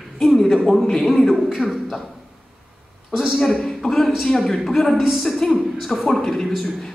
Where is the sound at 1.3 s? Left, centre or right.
Centre.